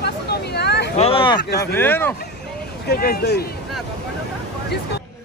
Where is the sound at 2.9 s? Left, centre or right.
Left.